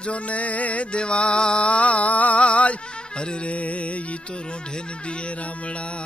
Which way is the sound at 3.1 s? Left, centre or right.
Left.